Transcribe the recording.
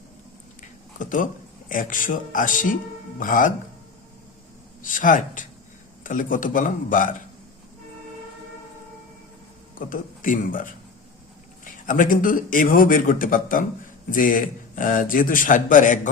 কত? 180 ভাগ 60, তাহলে কত পেলাম? বার। কত? 3 বার। আমরা কিন্তু এইভাবেও বের করতে পারতাম যে যেহেতু 60 বার 1।